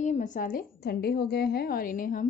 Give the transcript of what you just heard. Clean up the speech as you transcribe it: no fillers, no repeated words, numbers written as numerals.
ये मसाले ठंडे हो गए हैं और इन्हें हम